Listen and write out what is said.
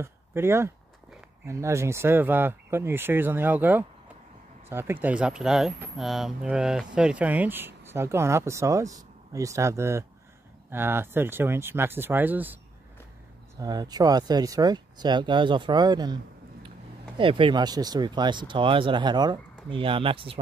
Video, and as you can see, I've got new shoes on the old girl. So I picked these up today. They're a 33 inch, so I've gone up a size. I used to have the 32 inch Maxxis Razrs. So try a 33, see how it goes off-road, and yeah, pretty much just to replace the tyres that I had on it. The Maxxis.